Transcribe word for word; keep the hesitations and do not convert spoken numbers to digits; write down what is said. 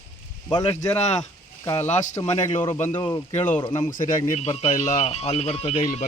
ಭಾಳಷ್ಟು ಜನ ಕ ಲಾಸ್ಟ್ ಮನೆಗಳವರು ಬಂದು ಕೇಳೋರು, ನಮ್ಗೆ ಸರಿಯಾಗಿ ನೀರು ಬರ್ತಾ ಇಲ್ಲ, ಅಲ್ಲಿ ಬರ್ತದೆ, ಇಲ್ಲಿ.